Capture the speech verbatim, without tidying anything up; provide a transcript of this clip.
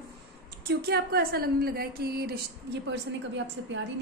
क्योंकि आपको ऐसा लगने लगा है कि ये रिश्ते, ये पर्सन ने कभी आपसे प्यार ही